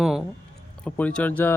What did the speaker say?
ও পরিচর্যা।